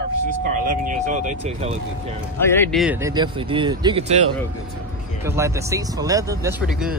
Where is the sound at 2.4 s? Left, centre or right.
Centre.